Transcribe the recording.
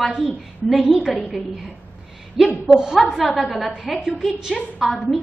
नहीं करी गई है। ये बहुत ज्यादा गलत है, क्योंकि जिस आदमी